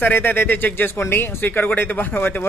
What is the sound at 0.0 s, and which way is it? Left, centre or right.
Speech, left.